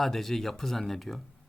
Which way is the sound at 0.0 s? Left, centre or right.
Centre.